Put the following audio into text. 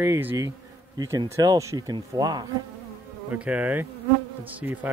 Crazy. You can tell she can fly. Okay, let's see if I